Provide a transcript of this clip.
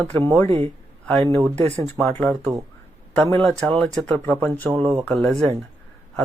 మంత్రి మోడీ ఆయన్ని ఉద్దేశించి మాట్లాడుతూ, తమిళ చలనచిత్ర ప్రపంచంలో ఒక లెజెండ్.